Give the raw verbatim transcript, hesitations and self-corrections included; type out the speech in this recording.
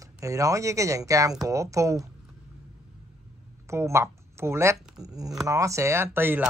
Thì đối với cái dàn cam của Phu Phu mập, Phu led, nó sẽ tuy là.